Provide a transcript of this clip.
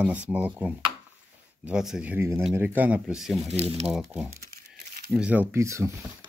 С молоком. 20 гривен американо плюс 7 гривен молоко. И взял пиццу.